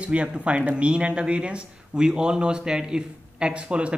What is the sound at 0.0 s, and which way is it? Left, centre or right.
Speech, right.